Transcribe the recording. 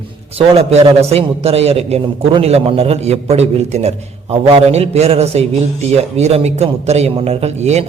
சோழ பேரரசை முத்தரையர் எனும் குறுநில மன்னர்கள் எப்படி வீழ்த்தினர்? அவ்வாறெனில் பேரரசை வீழ்த்திய வீரமிக்க முத்தரைய மன்னர்கள் ஏன்